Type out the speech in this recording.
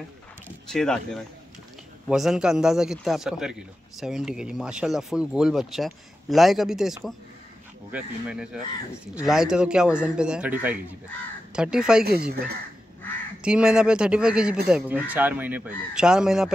छः दांत है भाई। वज़न का अंदाज़ा कितना है आपका? 70 किलो। 70 kg। माशाल्लाह फुल गोल बच्चा है। लाए कभी थे इसको? हो गया 3 महीने से। लाए थे तो क्या वज़न पे था? 35 kg पे। 35 kg पे। 3 महीना पे 35 kg पे था? 3-4 महीने पहले। 4 महीना।